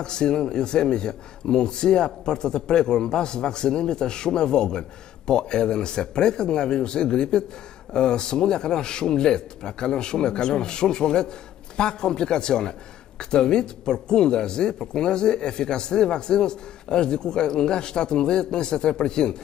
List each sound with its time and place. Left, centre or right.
0.0 s speech: left